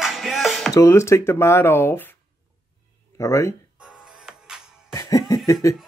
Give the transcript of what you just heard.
So let's take the mod off. All right.